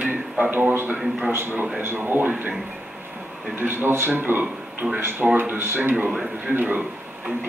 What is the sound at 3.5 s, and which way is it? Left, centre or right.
A man's voice, right.